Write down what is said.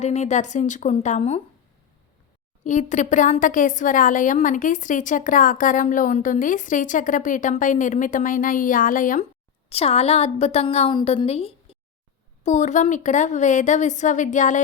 దర్శించుకుంటాము. ఈ త్రిపురాంతకేశ్వర ఆలయం మనకి శ్రీచక్ర ఆకారంలో ఉంటుంది. శ్రీచక్ర పీఠంపై నిర్మితమైన ఈ ఆలయం చాలా అద్భుతంగా ఉంటుంది. పూర్వం ఇక్కడ వేద విశ్వవిద్యాలయం.